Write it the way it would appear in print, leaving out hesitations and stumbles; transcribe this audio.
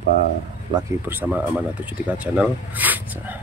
Lagi bersama Amanah 73 Channel.